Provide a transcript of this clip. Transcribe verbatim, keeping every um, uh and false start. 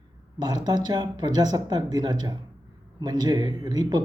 भारताच्या प्रजासत्ताक दिनाच्या म्हणजे रिपब्लिक.